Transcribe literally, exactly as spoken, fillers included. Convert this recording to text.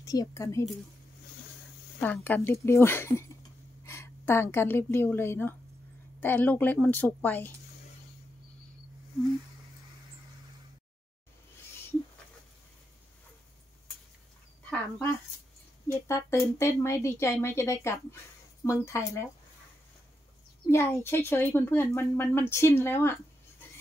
เทียบกันให้ดู ต่างกันริบลิ่ว ต่างกันริบลิ่วเลยเนาะ แต่ลูกเล็กมันสุกไว ถามว่า เยตาตื่นเต้นไหมดีใจไหมจะได้กลับ เมืองไทยแล้ว ยายเฉยๆเพื่อนๆมันมันมันชินแล้วอะ